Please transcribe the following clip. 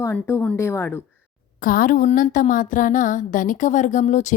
అంటూ ఉండేవాడు. కారు ఉన్నంత మాత్రాన ధనిక వర్గంలో.